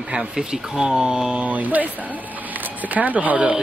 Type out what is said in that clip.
£1.50 coin. What is that? It's a candle holder.